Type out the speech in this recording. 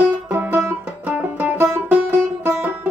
(no speech)